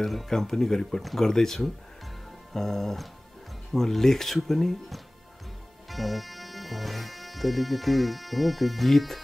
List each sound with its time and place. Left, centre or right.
0.0 s speech: centre
2.5 s music: centre
3.7 s speech: centre